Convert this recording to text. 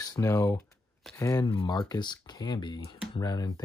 Snow, and Marcus Camby. Rounding.